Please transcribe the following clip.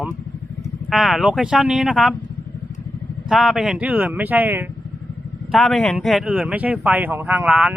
Location นี้นะครับ ถ้าไปเห็นที่อื่นไม่ใช่ ถ้าไปเห็นเพจอื่นไม่ใช่ไฟของทางร้าน